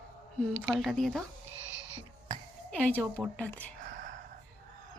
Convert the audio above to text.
ফলটা দিয়ে দাও, এই যে ওপরটাতে।